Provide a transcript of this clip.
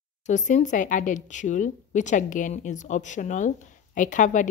So since I added tulle, which again is optional, I covered